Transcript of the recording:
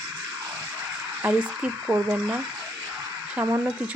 আর skip করবেন না। সামান্য কিছু।